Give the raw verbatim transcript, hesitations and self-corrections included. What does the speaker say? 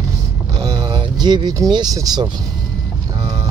девять месяцев.